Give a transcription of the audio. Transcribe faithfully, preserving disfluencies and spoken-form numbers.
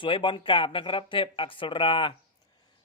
สวยบอลกราบนะครับ เทพอักษรา